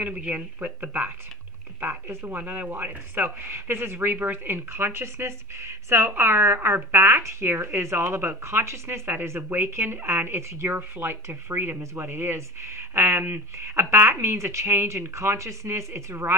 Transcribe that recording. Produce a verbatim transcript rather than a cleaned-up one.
Going to begin with the bat. The bat is the one that I wanted. So this is rebirth in consciousness. So our, our bat here is all about consciousness that is awakened, and it's your flight to freedom is what it is. Um, a bat means a change in consciousness. It's